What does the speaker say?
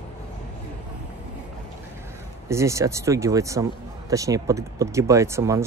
Здесь отстегивается, точнее подгибается манжета.